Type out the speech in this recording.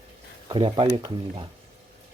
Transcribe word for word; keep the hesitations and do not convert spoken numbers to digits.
그래야 빨리 큽니다.